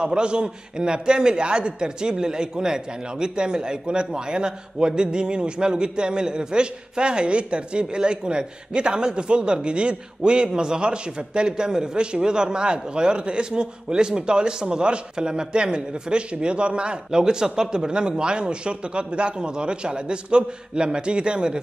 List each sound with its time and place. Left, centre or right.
0.0 s a man's voice: right